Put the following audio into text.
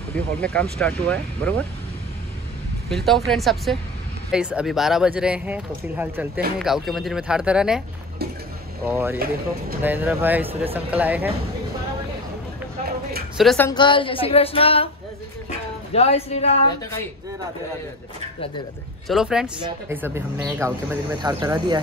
अभी हॉल में काम स्टार्ट हुआ है, बरोबर। मिलता हूँ फ्रेंड्स आपसे। इस अभी 12 बज रहे हैं, तो फिलहाल चलते हैं गांव के मंदिर में थार धराने। और ये देखो नरेंद्र भाई, सुरेश अंकल आए हैं। सुरेश अंकल जय श्री कृष्णा, जय श्री राम, राधे राधे। चलो फ्रेंड्स, इस अभी हमने गांव के मंदिर में थार धरा दिया।